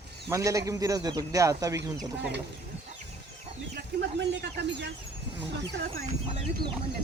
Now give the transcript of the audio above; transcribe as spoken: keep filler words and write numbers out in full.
म्हणलेल्या किमतीलाच देतो, द्या आता बी घेऊन जातो कोंबडा. मी तुला किंमत म्हणले का कमी जास्त? तुला सरळ सांगितलं, मला वीस म्हणले.